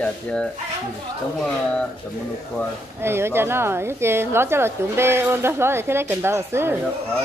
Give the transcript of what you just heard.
Ê, cho nó chứ nó cho là chuẩn bị ôn đó nó thì thế đấy cần đó xứ.